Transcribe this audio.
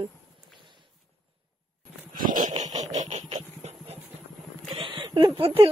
Puthi.